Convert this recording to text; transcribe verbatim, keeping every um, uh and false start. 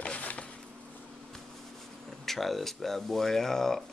Try this bad boy out.